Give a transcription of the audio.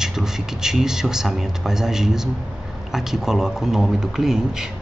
Título fictício, orçamento paisagismo. Aqui coloca o nome do cliente.